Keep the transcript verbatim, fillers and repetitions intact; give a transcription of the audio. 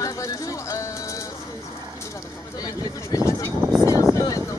La voiture, euh, c'est Et tu es pratique.